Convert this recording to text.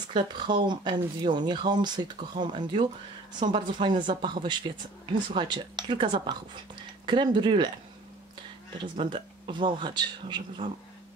Sklep Home and You, nie Homesy, tylko Home and You. Są bardzo fajne zapachowe świece. Słuchajcie, kilka zapachów. Creme brûlée. Teraz będę wąchać, żeby wam.